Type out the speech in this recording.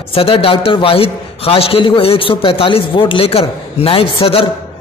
सदर डॉक्टर वाहिद खाशकेली को 145 वोट लेकर नायब सदर।